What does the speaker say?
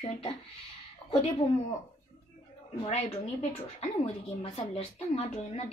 ཁྱོད་ད་ཁོ་དེ་བུ་མོ་མོ་རང་ཡི་འགྲོ་ངེས་པས་འགྲོ། ཨ་ནི་འོ་དེ་གི་མ་ཚབ་ལེར་ད་ང་འགྲོ་ཡིན་ན།